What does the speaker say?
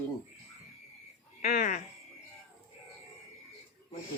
มันสิ